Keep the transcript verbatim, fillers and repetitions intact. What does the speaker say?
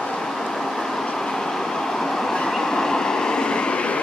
(no speech)